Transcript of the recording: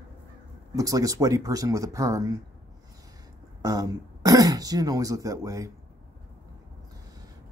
Looks like a sweaty person with a perm. She didn't always look that way.